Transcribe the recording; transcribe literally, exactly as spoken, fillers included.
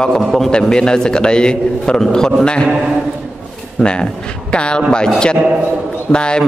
កំពុងតែមាននៅសេចក្តីរន្ធត់ណាស់ណា។ កាលបើចិត្តដែល